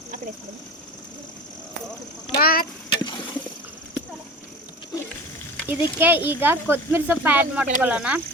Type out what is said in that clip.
ಇದಕ್ಕೆ ಈಗ ಕೊತ್ತಂಬರಿ ಸೊಪ್ಪು ಆ್ಯಡ್ ಮಾಡ್ಕೊಳ್ಳೋಣ.